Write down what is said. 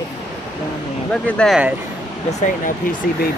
Look at that. This ain't no PCB.